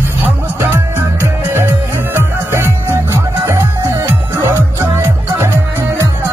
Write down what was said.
हम।